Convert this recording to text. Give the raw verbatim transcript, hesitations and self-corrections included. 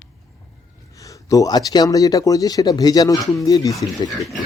তো আজকে আমরা যেটা করেছি সেটা ভেজানো চুন দিয়ে ডিসইনফেক্টেড।